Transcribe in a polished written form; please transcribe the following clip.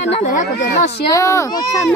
Nó là của nó xíu.